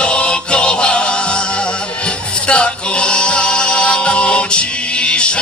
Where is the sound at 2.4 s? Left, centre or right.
Left.